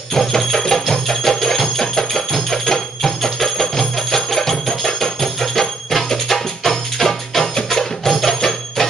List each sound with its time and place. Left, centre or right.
0.1 s music: centre